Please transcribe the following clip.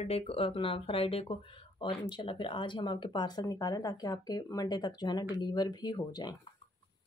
को, अपना फ्राइडे को, और इंशाल्लाह फिर आज ही हम आपके पार्सल निकालें ताकि आपके मंडे तक जो है ना डिलीवर भी हो जाएँ।